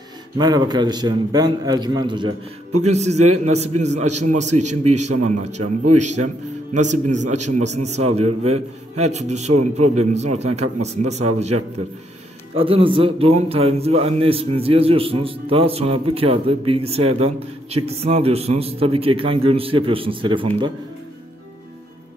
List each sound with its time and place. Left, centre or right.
0.4 s a man's voice: centre
5.6 s a man's voice: right
6.2 s a man's voice: right
7.2 s a man's voice: right
7.5 s a man's voice: right
12.5 s a man's voice: right